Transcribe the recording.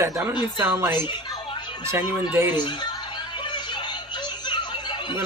That don't even sound like genuine dating. I'm